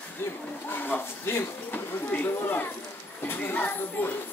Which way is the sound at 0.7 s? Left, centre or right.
Left.